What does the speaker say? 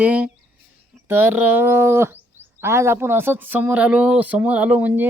तर आज आपण असंच समोर आलो म्हणजे.